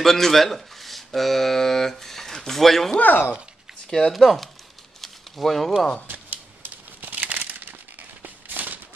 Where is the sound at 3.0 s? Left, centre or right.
Left.